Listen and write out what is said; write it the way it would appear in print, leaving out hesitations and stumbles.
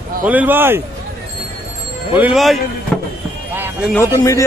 খলিল ভাই, খলিল ভাই, নতুন মিডিয়া।